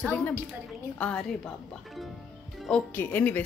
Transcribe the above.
ଆରେ ବାବା, okay, anyway.